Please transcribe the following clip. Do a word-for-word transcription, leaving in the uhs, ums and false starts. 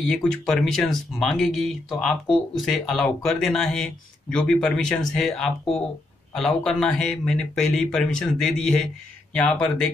ये कुछ परमिशंस मांगेगी तो आपको उसे अलाउ कर देना है। जो भी परमिशंस है आपको अलाउ करना है। मैंने पहले ही परमिशंस दे दी है। यहाँ पर देख।